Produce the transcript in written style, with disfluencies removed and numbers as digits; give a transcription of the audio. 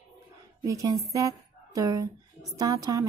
We can set the start time.